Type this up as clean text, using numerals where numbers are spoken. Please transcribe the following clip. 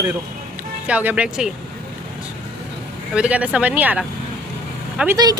दे दो। क्या हो गया, ब्रेक चाहिए? अभी तो कहते समझ नहीं आ रहा। अभी तो ये।